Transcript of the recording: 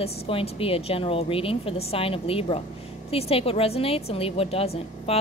This is going to be a general reading for the sign of Libra. Please take what resonates and leave what doesn't.